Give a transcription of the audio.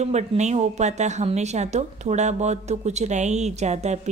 But नहीं हो पाता हमेशा, तो थोड़ा बहुत तो कुछ रह ही जाता है।